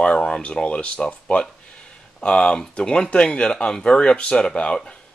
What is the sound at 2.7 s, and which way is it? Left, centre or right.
Speech, left.